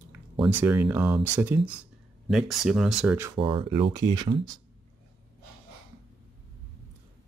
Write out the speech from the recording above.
Once you're in settings, next you're going to search for locations.